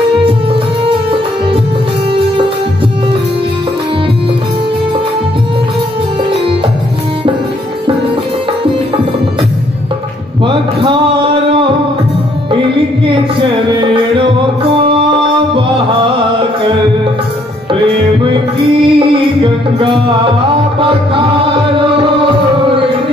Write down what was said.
पखारो इनके चरणों को बहाकर प्रेम की गंगा, पखारो।